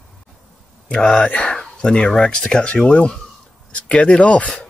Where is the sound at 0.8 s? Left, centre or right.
Centre.